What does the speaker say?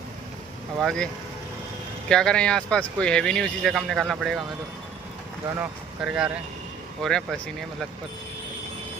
अब आगे क्या करें, यहाँ आसपास कोई है भी नहीं, उसी से काम निकालना पड़ेगा हमें तो। दोनों करके आ रहे हैं, हो रहे हैं पसीने में लथपथ।